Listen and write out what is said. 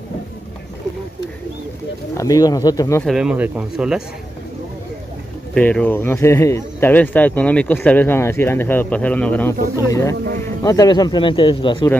Amigos, nosotros no sabemos de consolas, pero no sé, tal vez está económico, tal vez van a decir han dejado pasar una gran oportunidad. No, tal vez simplemente es basura.